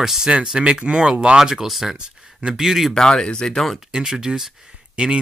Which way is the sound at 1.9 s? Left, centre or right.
Centre.